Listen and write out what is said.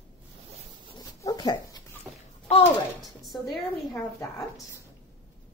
Okay. All right, so there we have that.